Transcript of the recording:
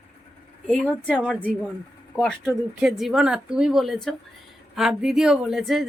এই হচ্ছে আমার জীবন, কষ্ট দুঃখের জীবন। আর তুমি বলেছো, আর দিদিও বলেছে।